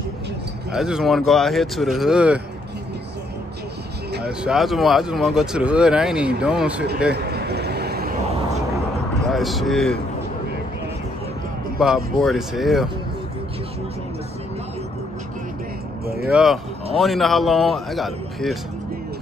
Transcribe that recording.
I just want to go out here to the hood. I just want to go to the hood. I ain't even doing shit today. Like shit. I'm about bored as hell. But yeah, I don't even know how long I gotta piss.